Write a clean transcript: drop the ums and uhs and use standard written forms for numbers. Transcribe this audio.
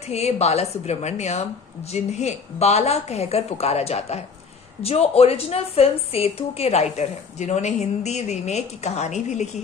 थे बाला सुब्रमण्यम, जिन्हें बाला कहकर पुकारा जाता है, जो ओरिजिनल फिल्म सेतु के राइटर हैं, जिन्होंने हिंदी रीमेक की कहानी भी लिखी।